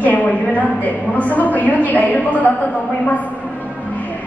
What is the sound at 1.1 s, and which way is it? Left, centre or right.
A woman's voice, left.